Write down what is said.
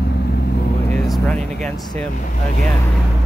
who is running against him again.